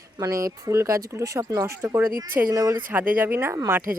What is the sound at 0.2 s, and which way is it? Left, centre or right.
Speech, right.